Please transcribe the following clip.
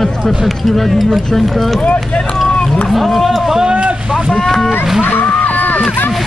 Kopecký Vladimír Čenkov, 1 20, Michal.